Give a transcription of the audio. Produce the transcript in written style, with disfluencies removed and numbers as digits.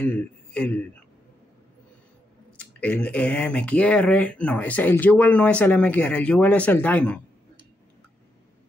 El MXR. No, el Jewel no es el MXR, el Jewel es el Diamond.